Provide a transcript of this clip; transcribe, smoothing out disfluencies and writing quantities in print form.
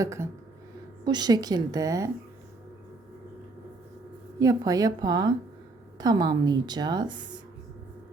Bakın bu şekilde yapa yapa tamamlayacağız.